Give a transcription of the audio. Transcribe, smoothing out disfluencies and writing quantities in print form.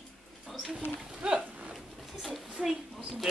What's in here? Look. What is it? See.